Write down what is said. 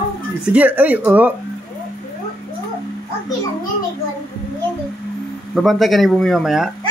Sige, ay, oh. Okay lang yan eh. Yan eh. Babantay ka ni Bumi mamaya?